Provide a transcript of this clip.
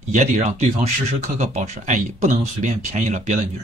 也得让对方时时刻刻保持爱意，不能随便便宜了别的女人。